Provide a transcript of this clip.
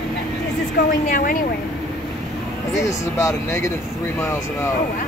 Is this going now anyway? I think this is about a -3 miles an hour. Oh, wow.